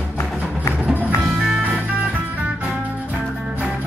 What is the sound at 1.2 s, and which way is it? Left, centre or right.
Music, centre.